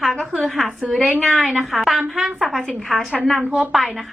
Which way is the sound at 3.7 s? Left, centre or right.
Centre.